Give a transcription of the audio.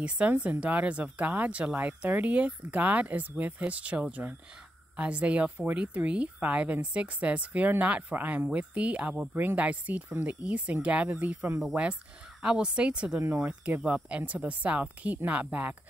Sons and daughters of God, July 30th, God is with his children. Isaiah 43:5 and 6 says, Fear not, for I am with thee. I will bring thy seed from the east and gather thee from the west. I will say to the north, give up, and to the south, keep not back.